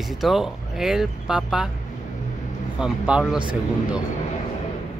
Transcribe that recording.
Visitó el Papa Juan Pablo II.